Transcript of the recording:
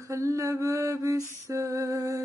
خلى باب السلام.